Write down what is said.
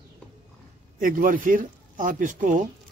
एक बार फिर आप इसको।